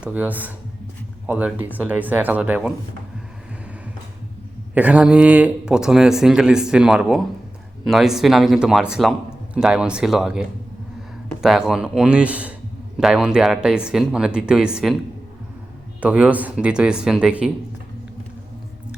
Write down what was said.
তো viewers, already চলে আসছে 1000 ডায়মন্ড। এখানে আমি প্রথমে সিঙ্গেল স্পিন মারবো। 9 স্পিন আমি কিন্তু মারছিলাম, ডায়মন্ড ছিল আগে। তা এখন 19 ডায়মন্ড দিয়ে আরেকটা স্পিন, মানে দ্বিতীয় স্পিন। তো ভিউয়ার্স, দ্বিতীয় স্পিন দেখি।